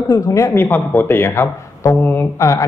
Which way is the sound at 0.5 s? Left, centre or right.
Left.